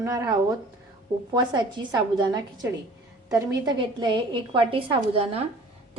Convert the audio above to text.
आहोत उपवासाची साबुदाणा खिचडी. तर मी इथं घेतलं आहे एक वाटी साबुदाणा.